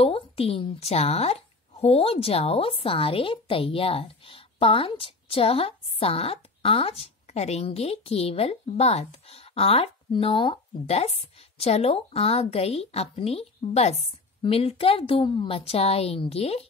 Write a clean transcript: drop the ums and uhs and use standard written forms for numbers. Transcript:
2 3 4 हो जाओ सारे तैयार। 5 6 7 आज करेंगे केवल बात। 8 9 10 चलो आ गई अपनी बस। मिलकर धूम मचाएंगे।